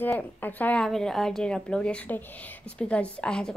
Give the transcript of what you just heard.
I'm sorry I didn't upload yesterday. It's because I had to go.